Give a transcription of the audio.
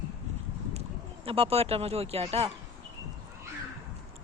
പപ്പ വരട്ടമ്മ ചോദിക്കാട്ടാ.